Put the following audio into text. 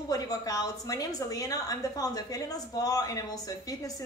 Body Workouts. My name is Elena, I'm the founder of Elena's Bar and I'm also a fitness